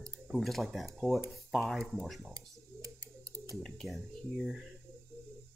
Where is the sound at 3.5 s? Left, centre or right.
Centre.